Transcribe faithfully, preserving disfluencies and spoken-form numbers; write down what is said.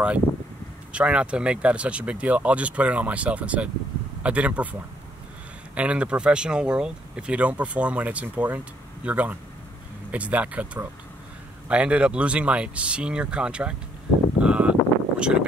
I try not to make that such a big deal. I'll just put it on myself and said, I didn't perform. And in the professional world, if you don't perform when it's important, you're gone. Mm-hmm. It's that cutthroat. I ended up losing my senior contract, uh, which would have